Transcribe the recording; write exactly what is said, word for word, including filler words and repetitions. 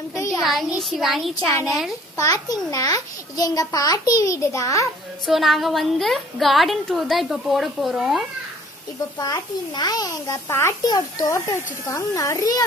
Yazhini Shivani channel. பாத்தீங்கன்னா இது எங்க பாட்டி வீடு தான். ஸோ நாங்கள் வந்து கார்டன் டூர் தான் இப்போ போட போகிறோம். இப்போ பாத்தீங்கன்னா எங்க பாட்டியோட தோட்டம் வச்சிருக்காங்க. நிறைய.